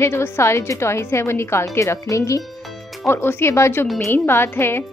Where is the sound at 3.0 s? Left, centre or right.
Left.